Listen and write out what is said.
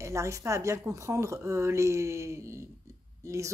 Elle n'arrive pas à bien comprendre les